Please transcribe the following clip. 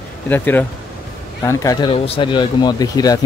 यतातिर धान काटेर ओसारिरहेको म देखिरहेको थिएँ।